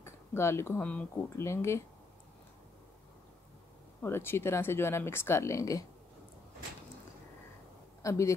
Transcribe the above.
Garlic को हम कूट लेंगे और अच्छी तरह से जो है ना मिक्स कर लेंगे। अभी।